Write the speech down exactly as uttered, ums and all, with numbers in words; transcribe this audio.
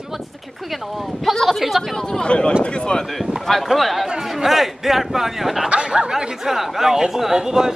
둘만 진짜 개 크게 나와. 현서가 제일 작게 나와. 그럼 어떻게 써야 돼? 아 그러면 아, 에이, 내 알 바 아니야. 나는, 나는 괜찮아. 나는 야 어부 괜찮아. 어부바.